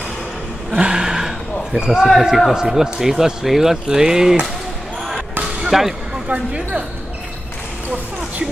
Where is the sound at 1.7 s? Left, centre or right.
Centre.